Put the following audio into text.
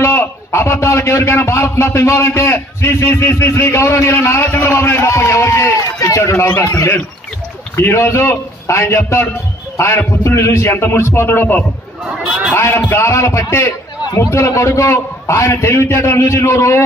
అబద్ధాలకు ఎవరికైనా భారత్ మాత ఇవ్వాలంటే శ్రీ శ్రీ శ్రీ శ్రీ శ్రీ గౌరవనీయుల నారా చంద్రబాబు నాయుడు తప్ప ఎవరికి ఇచ్చేటువంటి అవకాశం లేదు. ఈ రోజు ఆయన చెప్తాడు, ఆయన పుత్రుని చూసి ఎంత మురిసిపోతాడో పాపం. ఆయన గారాల పట్టి ముద్దుల కొడుకు, ఆయన తెలివితేటలను చూసి నువ్వు.